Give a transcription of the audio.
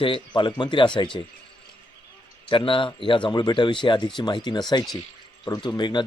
पालकमंत्री असायचे, त्यांना या जांभूळ बेटाविषयी अधिकची माहिती नसायची, परंतु मेघनाथ.